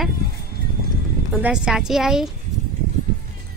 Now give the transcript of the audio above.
उधर चाची आई।